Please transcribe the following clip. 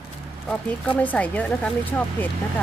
ก็พริกก็ไม่ใส่เยอะนะคะ ไม่ชอบเผ็ดนะคะ